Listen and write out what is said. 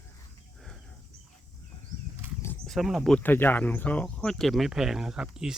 สำหรับอุทยานเขาก็เก็บไม่แพงนะครับ